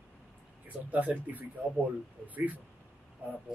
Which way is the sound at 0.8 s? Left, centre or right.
Right.